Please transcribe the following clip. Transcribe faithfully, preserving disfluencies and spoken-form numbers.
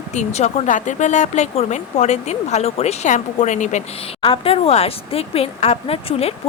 দিন যখন রাতের বেলা অ্যাপ্লাই করবেন, পরের দিন ভালো করে শ্যাম্পু করে নেবেন। আফটার ওয়াশ দেখবেন আপনার চুলের।